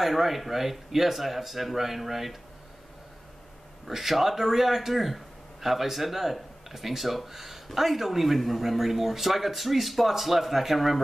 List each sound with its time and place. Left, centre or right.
0.0 s speech: centre
3.8 s speech: centre